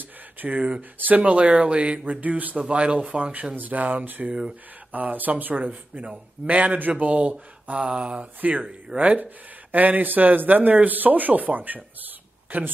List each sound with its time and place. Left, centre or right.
0.4 s speech: right
2.7 s speech: right
3.5 s speech: right
8.4 s speech: right
9.2 s speech: right